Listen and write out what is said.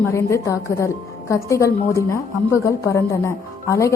மறைந்து தாக்குதல். கத்திகள் மோதின, அம்புகள் பறந்தன. அலைகள்.